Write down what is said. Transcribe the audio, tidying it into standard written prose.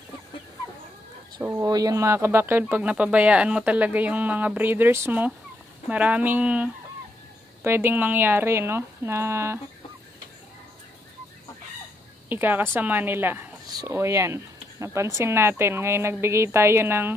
So, yun mga kabakyard, pag napabayaan mo talaga yung mga breeders mo, maraming pwedeng mangyari, no, na ikakasama nila. So, ayan. Napansin natin, ngayon nagbigay tayo ng